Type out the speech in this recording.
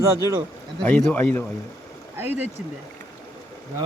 చూడు. 5 5 5. 5 వచ్చింది.